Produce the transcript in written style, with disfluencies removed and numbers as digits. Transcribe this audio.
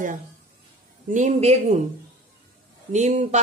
নিম বেগুন, নিম।